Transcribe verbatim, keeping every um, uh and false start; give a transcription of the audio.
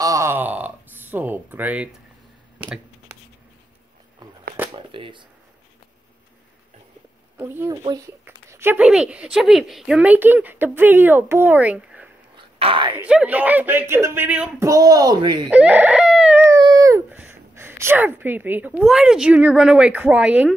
Ah, so great. I, I'm gonna hide my face. What are you, what are you, Chef Pee Pee, Chef Pee Pee, you're making the video boring. I'm not making the video boring. Chef Pee Pee, why did Junior run away crying?